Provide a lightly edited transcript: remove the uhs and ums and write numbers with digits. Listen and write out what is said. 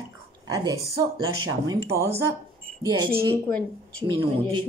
Ecco, adesso lasciamo in posa 10 5 minuti.